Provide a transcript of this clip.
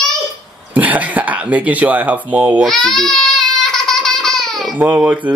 Making sure I have more work to do. More work to do.